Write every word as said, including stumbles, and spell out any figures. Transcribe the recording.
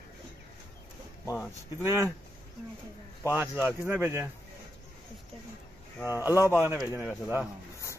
पाँच कितने हैं? पाँच हजार। किसने भेजे हैं? हाँ, अल्लाह पाक ने भेजे ने वैसे था।